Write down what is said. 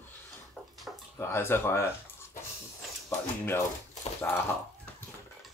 还是要赶快把疫苗打好。